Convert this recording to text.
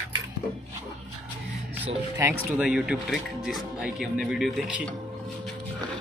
So thanks to the YouTube trick, जिस भाई की हमने वीडियो देखी।